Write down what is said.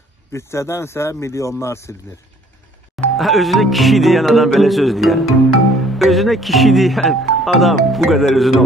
Büdcədənsə milyonlar silinir. Özünə kişi deyən adam belə söz deyər. Özünə kişi deyən adam bu qədər özünə.